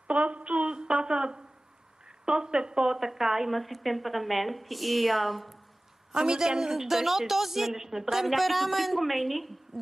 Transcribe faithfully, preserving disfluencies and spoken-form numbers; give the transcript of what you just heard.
Просто това са, просто е по-така, има си темперамент и... А, Ами да, дано този темперамент... Промени.